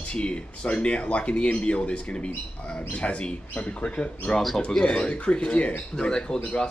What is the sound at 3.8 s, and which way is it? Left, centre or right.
A man's voice, left.